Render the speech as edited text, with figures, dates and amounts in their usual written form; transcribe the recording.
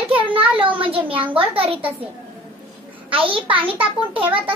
खेळून आलो म्हणजे मी आंघोळ करीत असे. आई पाणी तापून ठेवत.